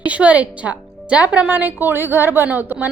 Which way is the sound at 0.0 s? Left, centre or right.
Centre.